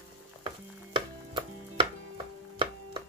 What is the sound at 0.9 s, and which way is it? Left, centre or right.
Chopping, right.